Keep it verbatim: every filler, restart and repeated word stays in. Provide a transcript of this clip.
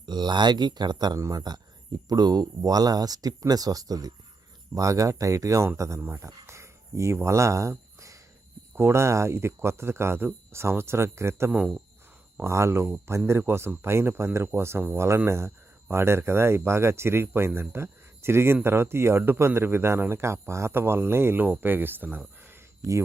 లాగి కడతారనమాట. ఇప్పుడు వల స్టిఫ్నెస్ వస్తుంది, బాగా టైట్గా ఉంటుంది అనమాట. ఈ వల కూడా ఇది కొత్తది కాదు. సంవత్సరం క్రితము వాళ్ళు పందిరి కోసం, పైన పందిరి కోసం వలన వాడారు కదా, ఇది బాగా చిరిగిపోయిందంట. చిరిగిన తర్వాత ఈ అడ్డు పందిరి విధానానికి ఆ పాత వలనే వీళ్ళు ఉపయోగిస్తున్నారు. ఈ.